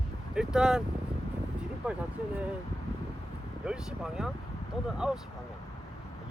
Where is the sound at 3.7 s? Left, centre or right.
Centre.